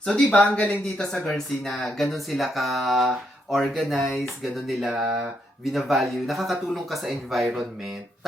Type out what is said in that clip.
So, di ba, ang galing dito sa Guernsey na ganun sila ka-organize, ganun nila binavalue, nakakatulong ka sa environment.